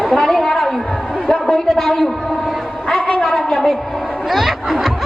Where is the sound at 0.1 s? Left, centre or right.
Centre.